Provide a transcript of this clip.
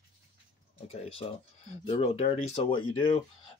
Okay, so they're real dirty. So what you do